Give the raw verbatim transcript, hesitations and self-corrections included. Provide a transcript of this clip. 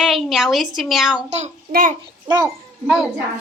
এই ম্যাও এসছে, ম্যাও।